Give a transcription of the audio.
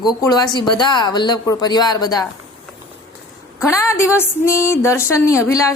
ગોકુળવાસી બધા, વલ્લભકુળ પરિવાર બધા ઘણા દિવસની દર્શનની અભિલાષા.